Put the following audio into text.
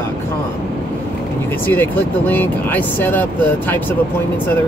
And you can see they click the link. I set up the types of appointments that are